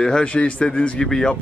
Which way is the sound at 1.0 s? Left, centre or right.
Centre.